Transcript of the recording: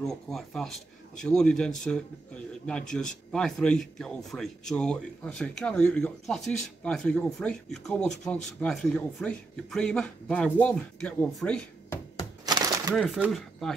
Grow quite fast. That's your loaded denser Nadjas, buy three, get one free. So, like I say, kind of, you've got Platies, buy three, get one free. Your cold water plants, buy three, get one free. Your Prima, buy one, get one free. Canary food, buy